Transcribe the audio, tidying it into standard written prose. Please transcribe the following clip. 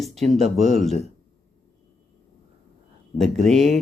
In the world, the great.